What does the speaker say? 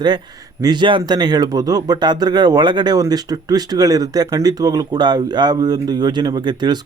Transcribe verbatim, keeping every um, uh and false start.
ನಿಜ ಅಂತಲೇ ಹೇಳ್ಬೋದು. ಬಟ್ ಅದ್ರ ಒಳಗಡೆ ಒಂದಿಷ್ಟು ಟ್ವಿಸ್ಟ್ಗಳಿರುತ್ತೆ. ಖಂಡಿತವಾಗ್ಲೂ ಕೂಡ ಆ ಒಂದು ಯೋಜನೆ ಬಗ್ಗೆ ತಿಳಿಸ್.